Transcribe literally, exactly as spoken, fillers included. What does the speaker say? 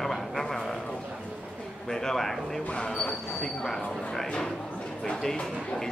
Các bạn rất là về cơ bản nếu mà xin vào cái vị trí kỹ.